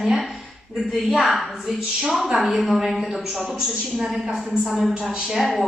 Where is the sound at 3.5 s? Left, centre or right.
Centre.